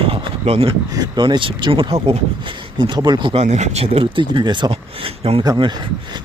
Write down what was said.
런에 집중을 하고 인터벌 구간을 제대로 뛰기 위해서 영상을